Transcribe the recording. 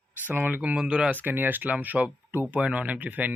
আসসালামু আলাইকুম বন্ধুরা, আজকে নিয়ে আসলাম সব 2.1 এমপ্লিফায়ার।